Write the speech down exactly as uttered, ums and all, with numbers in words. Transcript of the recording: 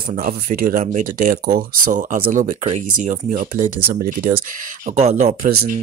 From the other video that I made a day ago, so I was a little bit crazy of me uploading so many videos. I got a lot of prison.